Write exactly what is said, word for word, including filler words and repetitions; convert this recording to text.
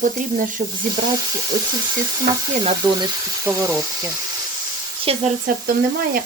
Потрібно, щоб зібрати оці всі смаки на донышки сковородки. Ще за рецептом немає.